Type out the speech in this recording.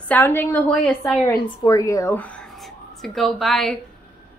Sounding the Hoya sirens for you to go buy.